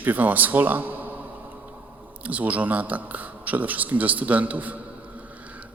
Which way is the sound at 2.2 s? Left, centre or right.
Right.